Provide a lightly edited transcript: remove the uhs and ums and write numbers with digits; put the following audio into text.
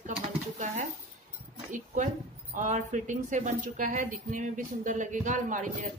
का बन चुका है इक्वल और फिटिंग से बन चुका है, दिखने में भी सुंदर लगेगा, अलमारी में।